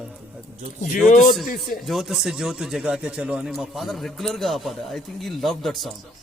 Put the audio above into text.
జ్యోతి से జ్యోతి జగాతే చలో అని మా ఫాదర్ రెగ్యులర్ గా ఆ పాట. I think he love that song.